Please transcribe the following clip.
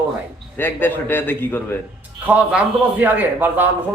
নাই। 100-150 টাকা দিয়ে কি করবেন? খাওয়া জান তো বাঁচি আগে, বা জান।